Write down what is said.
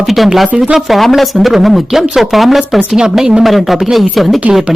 Profit and loss, இதுக்கெல்லாம் formulas வந்து ரொம்ப முக்கியம். சோ ஃபார்முலாஸ் படிச்சிட்டீங்க அப்படின்னா இந்த மாதிரியான டாபிக்ல ஈஸியா வந்து கிளியர்.